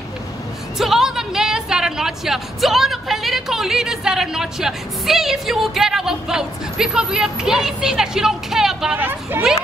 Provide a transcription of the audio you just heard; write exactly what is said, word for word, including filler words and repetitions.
To all the mayors that are not here, to all the political leaders that are not here, see if you will get our votes, because we have clearly seen that you don't care about us. We